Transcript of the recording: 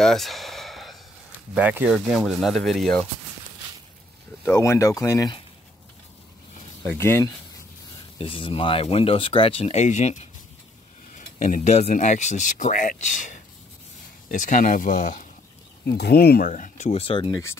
Guys, back here again with another video. The window cleaning. Again, this is my window scratching agent, and it doesn't actually scratch. It's kind of a groomer to a certain extent.